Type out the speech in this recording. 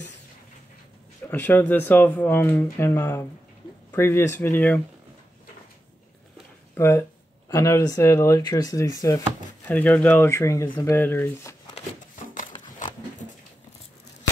I showed this off in my previous video, but I noticed that electricity stuff. Had to go to Dollar Tree and get some batteries.